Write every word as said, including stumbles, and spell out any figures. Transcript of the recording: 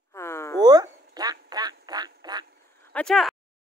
हाँ। वो अच्छा।